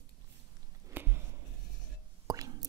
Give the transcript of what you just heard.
Quindi.